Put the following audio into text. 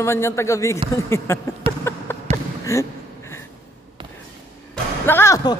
Naman yung taga-Bicol yan. Lakaw!